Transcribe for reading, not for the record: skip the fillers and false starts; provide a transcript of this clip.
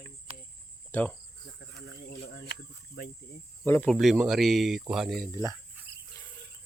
20. Ito. Nakaraan na yung unang ani ko dito, 20 eh. Wala problema ang ari kuhanin nila.